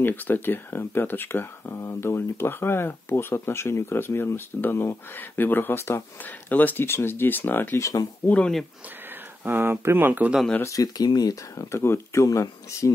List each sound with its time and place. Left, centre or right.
0.0 s speech: left
6.5 s speech: left
7.8 s speech: left
9.4 s speech: right
10.8 s speech: left
11.5 s speech: left